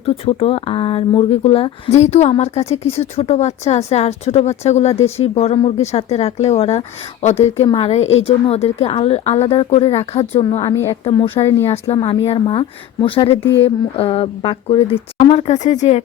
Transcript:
ছোট আর মুরগিগুলা যেহেতু আমার কাছে কিছু ছোট বাচ্চা আছে, আর ছোট বাচ্চাগুলা দেশি বড় মুরগির সাথে রাখলে ওরা ওদেরকে মারে, এই জন্য ওদেরকে আলাদা করে রাখার জন্য আমি একটা মশারি নিয়ে আসলাম। আমি আর মা মশারি দিয়ে বাক করে দিচ্ছি। আমার কাছে যে